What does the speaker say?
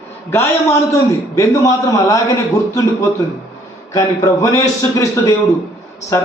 గాయం మానుతుంది, బెందు మాత్రం అలాగనే గుర్తుండిపోతుంది. కానీ ప్రభుయేసుక్రీస్తు దేవుడు.